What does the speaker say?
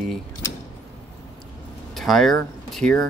Tier.